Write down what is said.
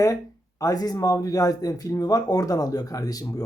Aziz Mahmud Hüdayi Hazretleri'nin filmi var. Oradan alıyor kardeşim bu.